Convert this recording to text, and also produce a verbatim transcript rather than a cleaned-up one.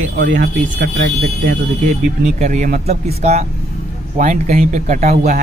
और यहाँ पे इसका ट्रैक देखते हैं तो देखिए बीप नहीं कर रही है, मतलब कि इसका पॉइंट कहीं पे कटा हुआ है।